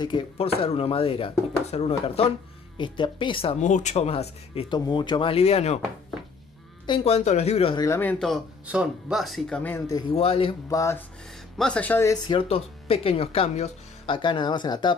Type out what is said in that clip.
De que por ser uno madera y por ser uno de cartón, este pesa mucho más, esto mucho más liviano. En cuanto a los libros de reglamento, son básicamente iguales, más allá de ciertos pequeños cambios. Acá nada más en la tapa.